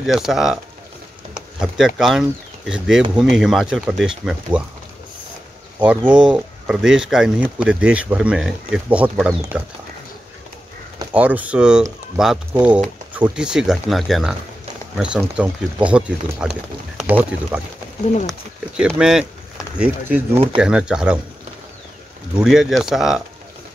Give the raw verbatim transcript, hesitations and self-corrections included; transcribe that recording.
जैसा हत्याकांड इस देवभूमि हिमाचल प्रदेश में हुआ और वो प्रदेश का नहीं पूरे देश भर में एक बहुत बड़ा मुद्दा था और उस बात को छोटी सी घटना कहना मैं समझता हूँ कि बहुत ही दुर्भाग्यपूर्ण है, बहुत ही दुर्भाग्यपूर्ण। धन्यवाद। देखिए, मैं एक चीज़ ज़रूर कहना चाह रहा हूँ, धूड़िया जैसा।